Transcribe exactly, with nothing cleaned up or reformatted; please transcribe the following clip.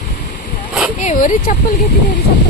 ಏ, ಒರಿ ಚಪ್ಪಲ್ ಗೆತ್ತಿದೆ, ಒರಿ ಚಪ್ಪಲ್.